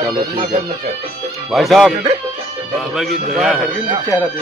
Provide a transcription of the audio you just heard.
चलो ठीक है भाई साहब, बाबा की दया है।